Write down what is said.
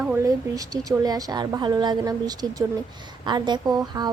হলে বৃষ্টি চলে আসে, আর ভালো লাগে না বৃষ্টির জন্যে। আর দেখো।